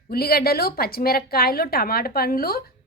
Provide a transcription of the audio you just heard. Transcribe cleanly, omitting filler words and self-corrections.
ఉల్లిగడ్డలు, పచ్చిమిరపకాయలు, టమాటా పండ్లు.